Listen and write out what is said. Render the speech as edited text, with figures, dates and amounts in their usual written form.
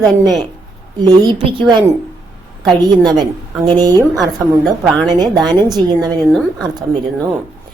തന്നെ ലയിപ്പിക്കുവാൻ കഴിയുന്നവൻ, അങ്ങനെയും അർത്ഥമുണ്ട്. പ്രാണനെ ദാനം ചെയ്യുന്നവനെന്നും അർത്ഥം വരുന്നു.